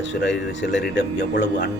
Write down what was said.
சிலரிடம் எவ்வளவு அன்பு.